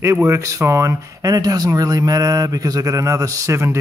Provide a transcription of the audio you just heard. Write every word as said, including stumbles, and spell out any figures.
It works fine, and it doesn't really matter because I've got another seven.